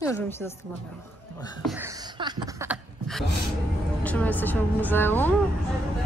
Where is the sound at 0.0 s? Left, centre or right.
Centre.